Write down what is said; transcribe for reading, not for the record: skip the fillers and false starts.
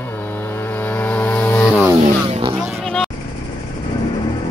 Yung ina.